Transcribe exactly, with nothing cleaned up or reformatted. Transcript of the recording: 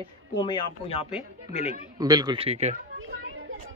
कोमे आपको यहाँ पे मिलेंगी। बिल्कुल ठीक है।